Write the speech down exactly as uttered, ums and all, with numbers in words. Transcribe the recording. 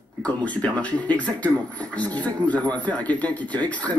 Comme au supermarché. Exactement. Ce qui fait que nous avons affaire à quelqu'un qui tire extrêmement